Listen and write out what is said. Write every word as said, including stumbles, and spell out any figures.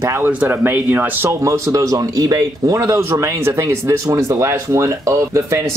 Balors that I've made. You know, I sold most of those on eBay. One of those remains. I think it's this one is the last one of the Fantasy